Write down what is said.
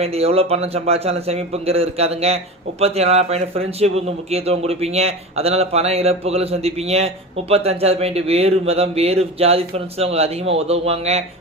எவ்வளோ பணம் சம்பாதிச்சாலும் சேமிப்புங்கிறது இருக்காதுங்க. 37வது பாயிண்ட் ஃப்ரெண்ட்ஷிப்புக்கு முக்கியத்துவம் கொடுப்பீங்க. அதனால் பண இழப்புகளும் சந்திப்பீங்க. 35வது பாயிண்ட் வேறு மதம் வேறு ஜாதி ஃப்ரெண்ட்ஸ் அவங்க அதிகமாக உதவுவாங்க.